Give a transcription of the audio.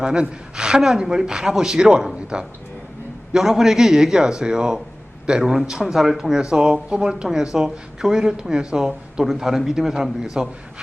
하나님을 바라보시기를 원합니다. 여러분에게 얘기하세요. 때로는 천사를 통해서, 꿈을 통해서, 교회를 통해서, 또는 다른 믿음의 사람 통해서.